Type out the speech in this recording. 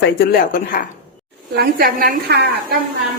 ใส่จนแล้วกันค่ะ หลังจากนั้นค่ะตั้งน้ำ